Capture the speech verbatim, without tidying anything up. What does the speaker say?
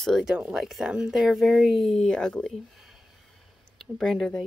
Absolutely don't like them. They're very ugly. What brand are they?